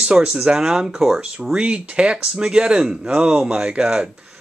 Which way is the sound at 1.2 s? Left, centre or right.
Centre.